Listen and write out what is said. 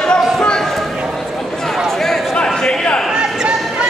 Come on, Jay, get on.